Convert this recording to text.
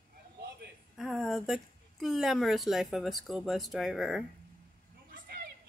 The glamorous life of a school bus driver.